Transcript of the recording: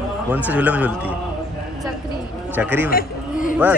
कौन से झूले में झूलती है? चक्री। चक्री में बस।